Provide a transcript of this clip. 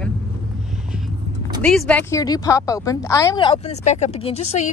These back here do pop open. I am going to open this back up again just so you